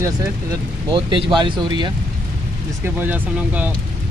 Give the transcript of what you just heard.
वजह से इधर बहुत तेज़ बारिश हो रही है, जिसके वजह से हम लोगों का।